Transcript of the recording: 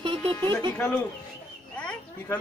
কি খালু? কি খালু?